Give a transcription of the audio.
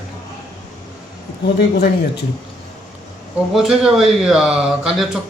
কোথা থেকে কোথায় নিয়ে যাচ্ছিল? ও বলছে যে ওই কালিয়াচক।